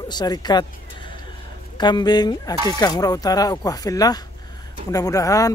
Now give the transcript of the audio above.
Syarikat Kambing Akikah Murah Utara Ukhuwah Fillah. Mudah-mudahan.